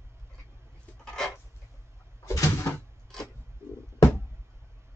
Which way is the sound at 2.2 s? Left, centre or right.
Left.